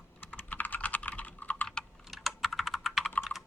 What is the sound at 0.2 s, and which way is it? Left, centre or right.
Typing, centre.